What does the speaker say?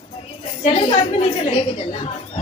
चले साथ में नहीं चले? लेके चलना।